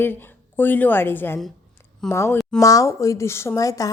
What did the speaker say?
কৈলোয়ারে যান। মাও ওই দুঃসময়ে তাহার।